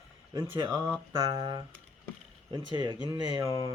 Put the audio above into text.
은채 없다. 은채 여기 있네요.